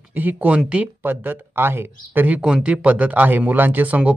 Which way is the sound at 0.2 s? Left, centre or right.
Right.